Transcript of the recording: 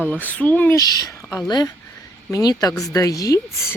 Суміш, але мені так здається,